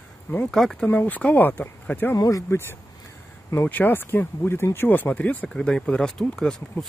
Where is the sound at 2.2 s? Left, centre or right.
Left.